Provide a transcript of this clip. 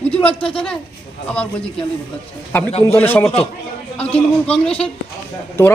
প্রচুর অত্যাচারে আবার বলছি কেন ভোটাচ্ছে। আপনি কোন দলের সমর্থক? আমি তৃণমূল কংগ্রেসের। তো ওরা।